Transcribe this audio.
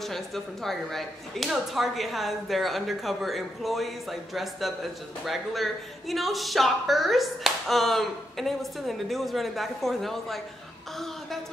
Trying to steal from Target, right? You know, Target has their undercover employees like dressed up as just regular, you know, shoppers. And they was stealing. The dude was running back and forth, and I was like, oh, that's